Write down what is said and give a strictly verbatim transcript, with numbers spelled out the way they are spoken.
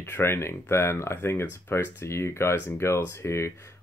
Training, then I think it's opposed to you guys and girls who